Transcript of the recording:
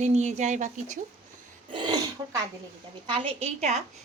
নিয়ে যায় বা কিছু, ওর কাজে লেগে যাবে। তাহলে এইটা।